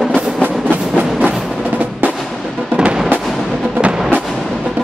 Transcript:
(no speech)